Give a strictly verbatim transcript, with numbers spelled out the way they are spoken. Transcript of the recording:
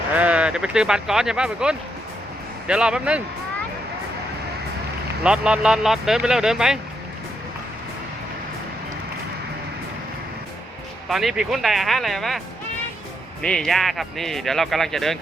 เออเดี๋ยวไปซื้อบัตรก่อนใช่ปะพี่คุณ เดี๋ยวรอแป๊บนึง รอดรอดรอดรอดเดินไปเร็วเดินไป ตอนนี้พี่คุณได้อาหารอะไรมา นี่ย่าครับนี่เดี๋ยวเรากำลังจะเดิน